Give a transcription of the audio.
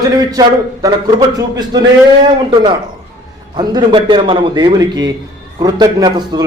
ఇచ్చాడు, తన కృప చూపిస్తూనే ఉంటున్నాడు. అందును బట్టే మనము దేవునికి కృతజ్ఞత స్తుతులు.